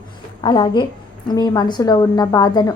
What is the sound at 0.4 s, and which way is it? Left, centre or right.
A woman's voice, left.